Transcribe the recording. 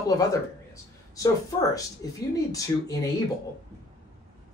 Of other areas. So first, if you need to enable